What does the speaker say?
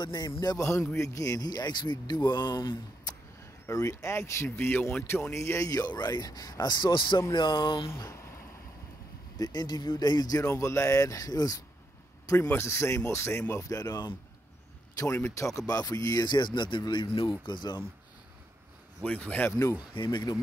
Named Never Hungry Again. He asked me to do a reaction video on Tony Yayo, right? I saw some of the interview that he did on Vlad. It was pretty much the same old, same old that Tony been talking about for years. He has nothing really new because we have new. He ain't making no